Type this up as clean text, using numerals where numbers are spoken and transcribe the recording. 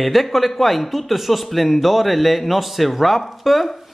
Ed eccole qua in tutto il suo splendore le nostre wrap.